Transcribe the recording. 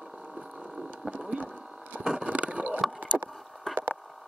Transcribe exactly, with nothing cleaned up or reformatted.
Oui.